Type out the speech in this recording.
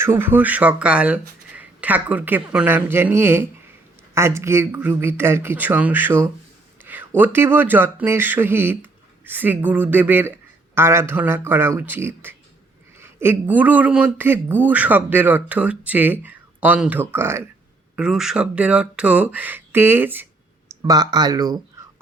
শুভ সকাল। ঠাকুরকে প্রণাম জানিয়ে আজকের গুরুগীতার কিছু অংশ। অতীব যত্নের সহিত শ্রী গুরুদেবের আরাধনা করা উচিত। এই গুরুর মধ্যে গু শব্দের অর্থ হচ্ছে অন্ধকার, রু শব্দের অর্থ তেজ বা আলো।